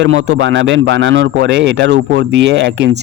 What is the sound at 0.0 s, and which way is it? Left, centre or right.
A man's voice, right.